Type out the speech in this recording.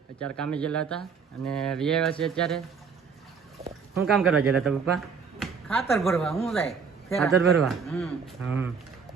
અત્યારે કામે ગયેલા હતા અને વી આવ્યા છે અત્યારે. શું કામ કરવા ગયેલા હતા પપ્પા? ખાતર ભરવા. હું જાય? ખાતર ભરવા. હમ. હમ.